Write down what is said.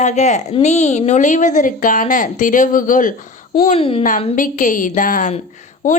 நீ நுழைவதற்கான திறவுகோல் உன் நம்பிக்கைதான். உன்.